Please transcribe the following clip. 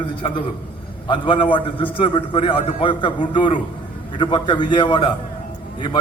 చెందదు. అందువల్ల వాటిని దృష్టిలో పెట్టుకొని అటుపక్క గుంటూరు, ఇటుపక్క విజయవాడ, ఈ